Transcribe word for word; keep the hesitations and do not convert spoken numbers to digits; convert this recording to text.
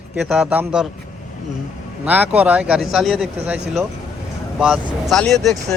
ক্রেতা দাম দর না করায় গাড়ি চালিয়ে দেখতে চাইছিল বা চালিয়ে দেখছে।